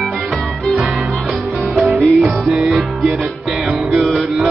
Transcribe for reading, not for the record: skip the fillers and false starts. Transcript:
He said, get a damn good